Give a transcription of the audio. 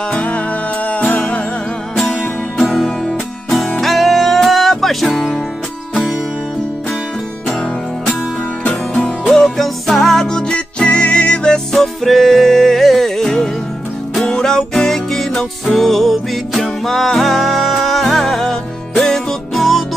É, paixão. Tô cansado de te ver sofrer por alguém que não soube te amar, tendo tudo.